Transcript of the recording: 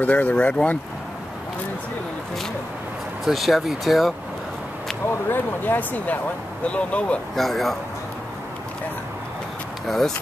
Over there, the red one. I didn't see it when you came in. It's a Chevy too. Oh, the red one. Yeah, I seen that one. The little Nova. Yeah, yeah. Yeah. Yeah, this.